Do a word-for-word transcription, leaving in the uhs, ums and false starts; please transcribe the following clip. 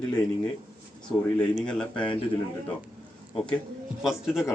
Lining, sorry, lining അല്ല, pant ഇതിലുണ്ട് കേട്ടോ. ഓക്കെ, ഫസ്റ്റത്തെ.